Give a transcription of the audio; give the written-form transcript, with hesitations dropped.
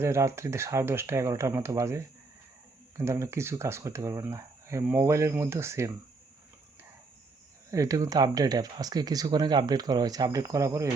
রাত্রিতে 10:30 11টার মতো বাজে, কিন্তু আপনি কিছু কাজ করতে পারবেন না। এই মোবাইলের মধ্যেও সেম। এটা কিন্তু আপডেট অ্যাপ, আজকে কিছুক্ষণ আগে আপডেট করা হয়েছে। আপডেট করার পরে।